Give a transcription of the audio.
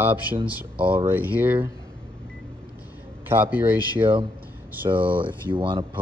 Options all right here. Copy ratio. So if you want to